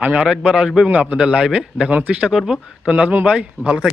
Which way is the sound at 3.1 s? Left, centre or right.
Right.